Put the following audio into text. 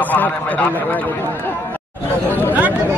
बाहर है मैदान के बीचों बीच।